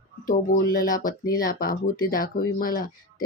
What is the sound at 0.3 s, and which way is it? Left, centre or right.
Speech, left.